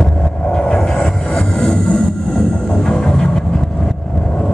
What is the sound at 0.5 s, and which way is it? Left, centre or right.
Music, centre.